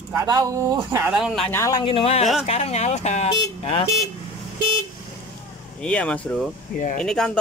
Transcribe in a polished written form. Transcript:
Nggak tahu, nak nyalang gini Mas. Hah? Sekarang nyala. Hah? Iya Mas Bro. Ya. Ini kan.